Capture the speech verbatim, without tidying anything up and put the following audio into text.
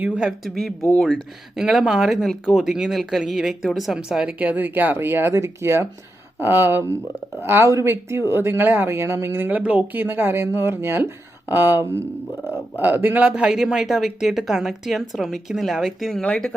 You have to be bold. നിങ്ങൾ മാറി നിൽക്കുക, ഒതുങ്ങി നിൽക്കുക, അല്ലെങ്കിൽ ഈ വ്യക്തിയോട് സംസാരിക്കാതിരിക്കുക, അറിയാതിരിക്കുക. ആം, ആ ഒരു വ്യക്തി നിങ്ങളെ അറിയണമെങ്കിൽ, നിങ്ങളെ ബ്ലോക്ക് ചെയ്യുന്ന കാര്യം എന്ന് പറഞ്ഞാൽ, ആം, നിങ്ങൾ ആ ധൈര്യമായിട്ട് ആ വ്യക്തിയായിട്ട് കണക്ട് ചെയ്യാൻ ശ്രമിക്കുന്നില്ല. ആ വ്യക്തി നിങ്ങളായിട്ട്.